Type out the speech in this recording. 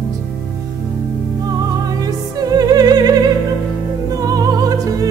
My sin not.